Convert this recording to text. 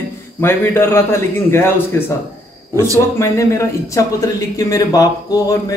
मैं भी डर रहा था लेकिन गया उसके साथ। उस वक्त मैंने मेरा इच्छा पत्र लिख के मेरे बाप को और मेरे।